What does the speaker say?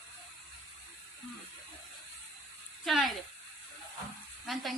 ಚೆನ್ನಾಗಿದೆ. ನನ್ನ ತಂಗಿ.